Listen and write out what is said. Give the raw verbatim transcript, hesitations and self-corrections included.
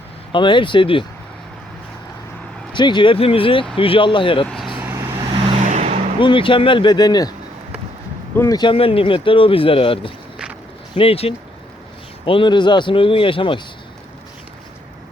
Ama hepsi ediyor. Çünkü hepimizi Yüce Allah yarattı. Bu mükemmel bedeni, bu mükemmel nimetleri o bizlere verdi. Ne için? Onun rızasına uygun yaşamak için.